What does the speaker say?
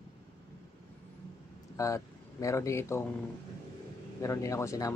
At meron din akong sinama.